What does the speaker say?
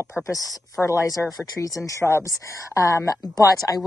Purpose fertilizer for trees and shrubs. But I